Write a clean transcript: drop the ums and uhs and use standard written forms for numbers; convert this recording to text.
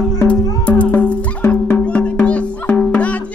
You want a kiss?